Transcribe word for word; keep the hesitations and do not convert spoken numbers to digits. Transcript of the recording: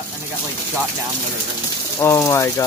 And it got like shot down by the wind. Oh my god.